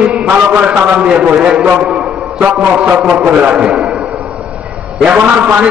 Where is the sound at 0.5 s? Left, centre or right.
Right.